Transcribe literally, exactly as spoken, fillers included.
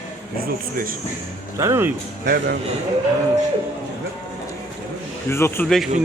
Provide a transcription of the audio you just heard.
Yüz otuz beş. Senin mi? He ben. yüz otuz beş bin.